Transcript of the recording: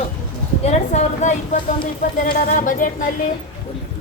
2021-22ರ ಬಜೆಟ್ನಲ್ಲಿ.